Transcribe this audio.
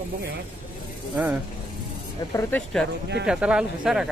Sombong ya, Mas. Perutnya sudah tidak terlalu besar ya.